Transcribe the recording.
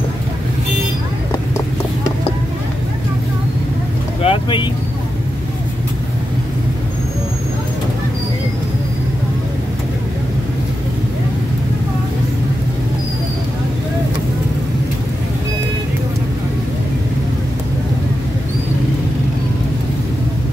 Gas Bhai.